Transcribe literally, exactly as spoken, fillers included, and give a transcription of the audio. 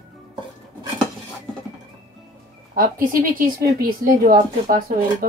आप किसी भी चीज़ में पीस लें जो आपके पास अवेलेबल।